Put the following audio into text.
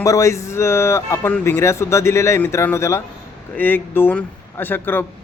Number wise आपण भिंगऱ्यासुद्धा दिलेल्या आहे मित्रांनो त्याला, 1, 2 अशा.